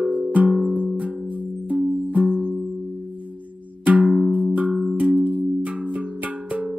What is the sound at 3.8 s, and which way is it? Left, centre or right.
Music, centre.